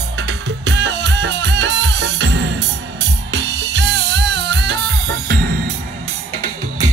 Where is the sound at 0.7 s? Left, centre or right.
Right.